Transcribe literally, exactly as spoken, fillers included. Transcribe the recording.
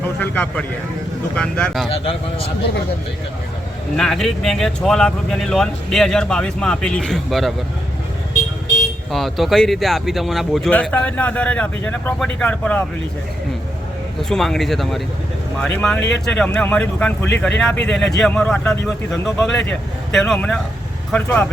કૌશલ કાપડિયા, દુકાનદાર. હા. નાગરિક બેંકે છ લાખ રૂપિયાની લોન બે હજાર બાવીસમાં આપેલી છે. બરાબર. હા, તો કઈ રીતે આપી તમને આ બોજો? દસ્તાવેજના આધારે જ આપી છે અને પ્રોપર્ટી કાર્ડ પર આપેલી છે. હમ. તો શું માંગણી છે તમારી? મારી માંગણી એ જ છે કે અમને અમારી દુકાન ખુલ્લી કરીને આપી દે અને જે અમારો આટલા દિવસથી ધંધો બગડે છે તેનો અમને ખર્ચો આપે.